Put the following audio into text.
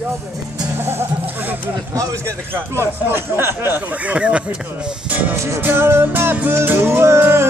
I always get the crap. She's got a map of the world.